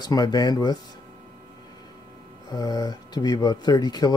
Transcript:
My bandwidth to be about 30